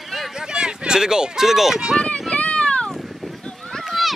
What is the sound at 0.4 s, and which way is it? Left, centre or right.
Speech, right.